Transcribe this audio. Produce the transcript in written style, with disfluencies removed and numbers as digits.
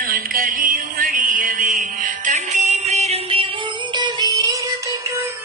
கலியும் அழியவே தன் தேன் விரும்பி உண்டு வீறு பெற்று.